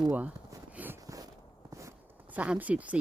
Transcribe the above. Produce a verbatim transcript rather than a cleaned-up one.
วัว สามสิบสี่